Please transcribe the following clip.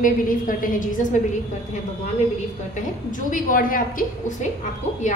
में बिलीव करते हैं, जीसस में बिलीव करते हैं, भगवान में बिलीव करते हैं, जो भी गॉड है आपके, उसमें आपको याद।